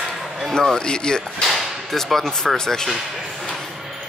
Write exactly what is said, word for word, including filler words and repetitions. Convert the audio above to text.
No, yeah, this button first actually.